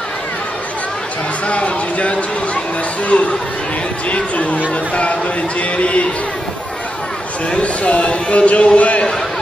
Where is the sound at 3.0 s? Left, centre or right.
Left.